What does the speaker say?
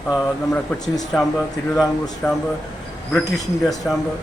നമ്മുടെ Cochin stamp, Thiruvithamkoor stamp, British India stamp.